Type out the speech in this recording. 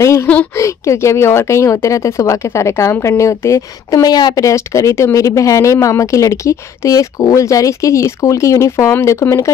रही हूँ क्योंकि अभी और कहीं होते रहते, सुबह के सारे काम करने होते हैं। तो मैं यहाँ पे रेस्ट कर रही थी। मेरी बहन है, मामा की लड़की, तो ये स्कूल जा रही है। इसकी स्कूल की यूनिफॉर्म देखो, मैंने कहा।